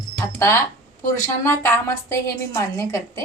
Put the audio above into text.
आता पुरुषांना काम असते हे मी मान्य करते.